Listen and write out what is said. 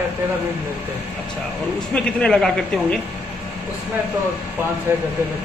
13 minute लगते हैं। अच्छा, और उसमें कितने लगा करते होंगे? उसमें तो 5-6 घंटे।